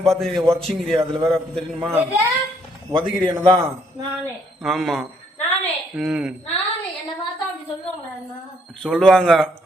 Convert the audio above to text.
பார்த்து நீ உதச்சிங்கிறியா? அதில் வேற தெரியுமா? உதகிறியா தான். நானே. ஆமாம். நானே. ம். நானே. என்னை பார்த்தா அப்படி சொல்லுவாங்களா? என்ன? சொல்லுவாங்க.